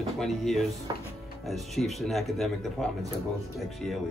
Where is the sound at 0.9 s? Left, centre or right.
Centre.